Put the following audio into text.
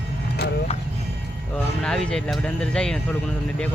તો હમણાં આવી જાય એટલે આપણે અંદર જઈએ ને થોડું ઘણું તમને.